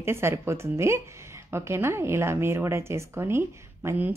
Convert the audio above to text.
అయితే సరిపోతుంది. ఓకేనా? ఇలా మీరు కూడా చేసుకొని మంచి.